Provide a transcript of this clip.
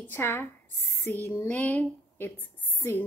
Teacher, Sine, it's Sine.